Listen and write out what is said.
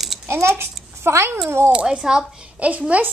And next final is up is Miss.